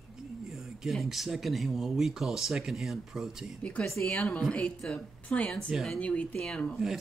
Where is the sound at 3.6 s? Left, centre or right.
Left.